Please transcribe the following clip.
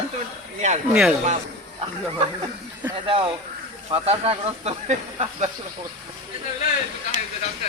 নিয়ে আসবো। নিয়ে আসবো। এটাও হতাশাগ্রস্ত।